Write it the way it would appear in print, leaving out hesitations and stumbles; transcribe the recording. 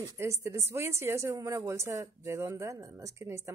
Les voy a enseñar a hacer una bolsa redonda, nada más que necesitamos.